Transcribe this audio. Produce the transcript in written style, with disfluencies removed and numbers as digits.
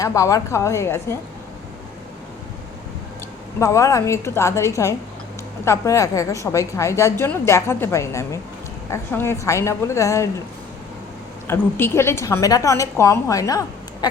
বাবার খাওয়া হয়ে গেছে। বাবার আমি একটু তাড়াতাড়ি খাই, তারপরে একা একা সবাই খায়, যার জন্য দেখাতে পারি না আমি, একসঙ্গে খাই না বলে। দেখা রুটি খেলে ঝামেলাটা অনেক কম হয় না।